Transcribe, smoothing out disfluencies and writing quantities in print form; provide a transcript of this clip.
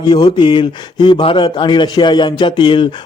होतील. ही भारत आणि रशिया यांच्यातील.